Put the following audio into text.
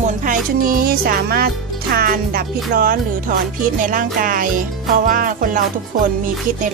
มุนไพรชุดนี้สามารถทานดับพิษร้อนหรือถอนพิษในร่างกาย เพราะว่าคนเราทุกคนมีพิษใน